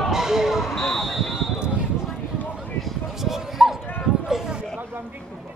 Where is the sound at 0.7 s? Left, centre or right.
Centre.